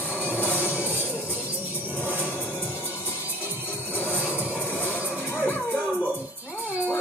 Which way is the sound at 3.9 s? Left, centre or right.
Right.